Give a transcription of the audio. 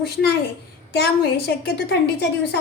उष्ण आहे, त्यामुळे शक्यतो थंडीच्या दिवसामध्ये.